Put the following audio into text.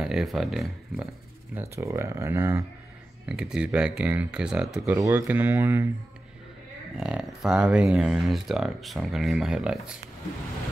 If I do, but that's where we're at right now. I get these back in because I have to go to work in the morning at 5 a.m. and it's dark, so I'm gonna need my headlights.